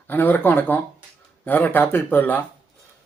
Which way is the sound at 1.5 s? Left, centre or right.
Left.